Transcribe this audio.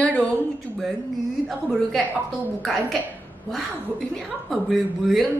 Dong, lucu banget. Aku baru kayak waktu bukain kayak, wow, ini apa bulir-bulir.